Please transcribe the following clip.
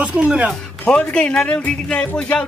কোন দিনা? ফৌজ কে ইনারে উঠি কি নাই, পয়সা।